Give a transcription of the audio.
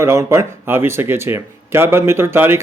Round પણ આવી શકે છે. ત્યારબાદ મિત્રો, તારીખ.